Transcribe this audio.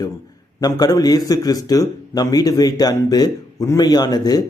நம் கடவுள் இயேசு கிறிஸ்து நம் மீது வைத்த அன்பு உண்மையானது.